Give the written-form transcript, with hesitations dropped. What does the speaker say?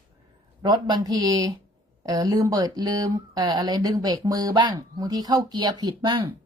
รถบางทีลืมเบิดลืมอะไรดึงเบรกมือบ้างบางทีเข้าเกียร์ผิดบ้าง